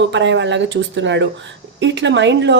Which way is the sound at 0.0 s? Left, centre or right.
Right.